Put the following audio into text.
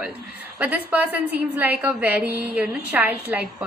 But this person seems like a very, childlike